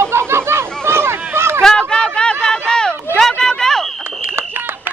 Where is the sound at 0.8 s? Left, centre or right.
Right.